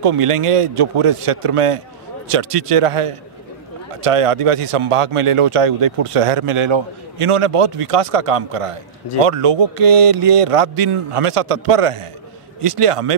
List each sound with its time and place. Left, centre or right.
0.0 s a man's voice: right